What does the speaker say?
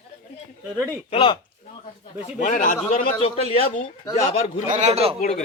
Ready? চলো। মানে রাজুদার মা চোখটা লিয়াবু যে আবার ঘুরে বড় করে।